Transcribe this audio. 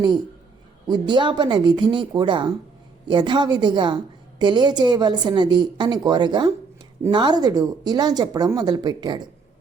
ఉద్యాపన విధిని కూడా యథావిధిగా తెలియచేయవలసినది అని కోరగా నారదుడు ఇలా చెప్పడం మొదలుపెట్టాడు.